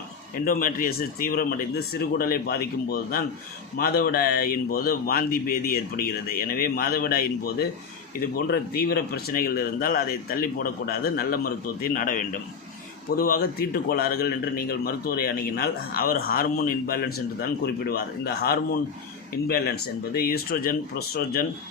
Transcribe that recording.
Endometriosis தீவிரமடைந்து சிறுகுடலை பாதிக்கும் போது தான் மாதவிடாயின் போது வாந்தி பேதி ஏற்படுகிறது. எனவே மாதவிடாயின் போது இது போன்ற தீவிர பிரச்சனைகள் இருந்தால் அதை தள்ளி போடக்கூடாது, நல்ல மருத்துவத்தை நாட வேண்டும். பொதுவாக தீட்டு கோளாறுகள் என்று நீங்கள் மருத்துவரை அணுகினால் அவர் ஹார்மோன் இன்பேலன்ஸ் என்று தான் குறிப்பிடுவார். இந்த ஹார்மோன் இன்பேலன்ஸ் என்பது ஈஸ்ட்ரோஜன், புரோஸ்ட்ரோஜன்.